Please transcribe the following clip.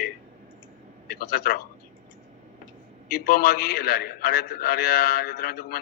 De constancia de trabajo. Y pongo aquí el área. Área de tratamiento.